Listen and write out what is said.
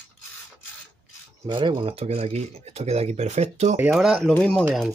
Vale, bueno, esto queda aquí perfecto. Y ahora lo mismo de antes.